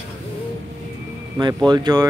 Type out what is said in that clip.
May Paul George.